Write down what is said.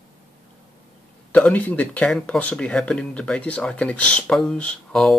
The only thing that can possibly happen in a debate is I can expose how